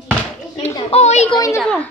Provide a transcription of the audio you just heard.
Oh, you going the wrong.